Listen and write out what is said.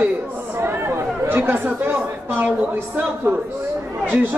De Caçador, Paulo dos Santos. De